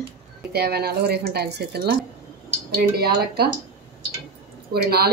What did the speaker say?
தேவையான அளவு refined oil சேர்த்துடலாம். 2 ஏலக்காய், ஒரு 4.